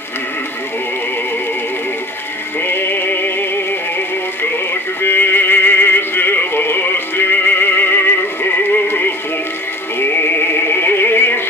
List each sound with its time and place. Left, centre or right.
2.7 s synthetic singing: left
5.0 s music: left
9.9 s synthetic singing: left